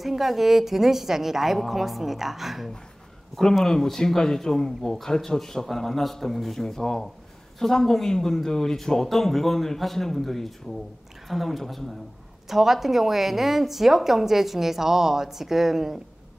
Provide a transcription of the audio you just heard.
생각이 드는 시장이 live commerce입니다. 네. 그러면은 뭐 지금까지 좀 뭐 가르쳐 주셨거나 만나셨던 분들 중에서 소상공인 분들이 주로 어떤 물건을 파시는 분들이 주로 상담을 좀 하셨나요? 저 같은 경우에는 지역 경제 중에서 지금